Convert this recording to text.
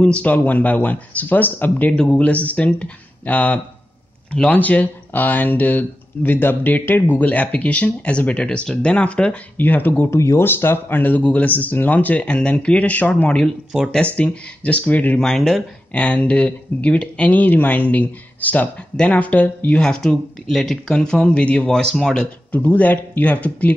Install one by one. So first, update the Google Assistant launcher and with the updated Google application as a beta tester. Then after, you have to go to your stuff under the Google Assistant launcher and then create a short module for testing. Just create a reminder and give it any reminding stuff. Then after, you have to let it confirm with your voice model. To do that, you have to click